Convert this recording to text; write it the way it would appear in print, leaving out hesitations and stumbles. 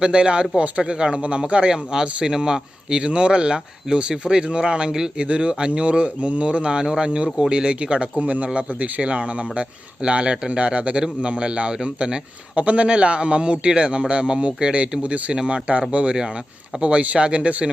അപ്പോൾ എന്തായാലും ആ ഒരു പോസ്റ്ററൊക്കെ കാണുമ്പോൾ നമുക്കറിയാം ആ സിനിമ 200 അല്ല, ലൂസിഫർ 200 ആണെങ്കിൽ ഇതൊരു 500, 300, 400, 500 കോടിയിലേക്ക് കടക്കും എന്നുള്ള പ്രതീക്ഷയിലാണ് നമ്മുടെ ലാലേട്ടന്റെ ആരാധകരും നമ്മളെല്ലാവരും തന്നെ. ഒപ്പം തന്നെ മമ്മൂട്ടിയുടെ, നമ്മുടെ മമ്മൂക്കയുടെ ഏറ്റവും പുതിയ സിനിമ ടർബോ വരികയാണ്. അപ്പോൾ വൈശാഖന്റെ സിനിമ.